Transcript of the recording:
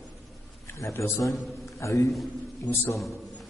La personne a eu une somme.